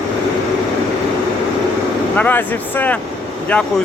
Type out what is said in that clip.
Наразі все. Дякую.